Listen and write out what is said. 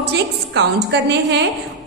Objects count करने हैं।